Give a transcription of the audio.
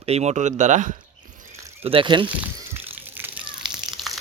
এই মোটরের দ্বারা। তো দেখেন।